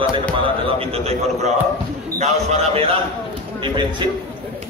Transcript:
Pelatih kepala adalah Widodo Eko Nugroho. Kaos warna merah defensif.